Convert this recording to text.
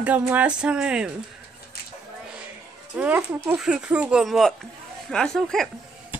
Gum last time. I'm not supposed to chew gum, but that's okay.